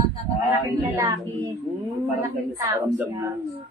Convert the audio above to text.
Malaking lalaki. Malaking tao siya. Paramdam na.